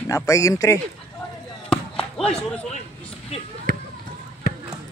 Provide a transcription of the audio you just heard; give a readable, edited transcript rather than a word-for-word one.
Napay game 3. Uy, sorry, sorry.